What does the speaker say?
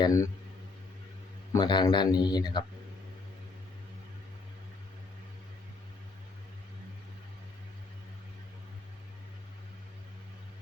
ยน มาทางด้านนี้นะครับ